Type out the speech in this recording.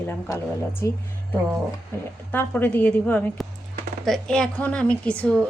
দিলাম কালো এলাচি। তো তারপরে দিয়ে দিব আমি। তো এখন আমি কিছু